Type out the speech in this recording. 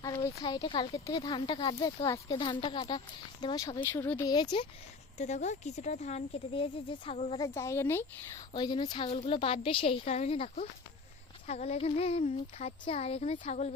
আর ওই সাইডে কালকের থেকে ধানটা কাটবে, তো আজকে ধানটা কাটা দেওয়া সবে শুরু দিয়েছে। তো দেখো কিছুটা ধান কেটে দিয়েছে, যে ছাগল বাঁধার জায়গা নেই, ওই জন্য ছাগলগুলো বাঁধবে সেই কারণে। দেখো ছাগল এখানে খাচ্ছে, আর এখানে ছাগল।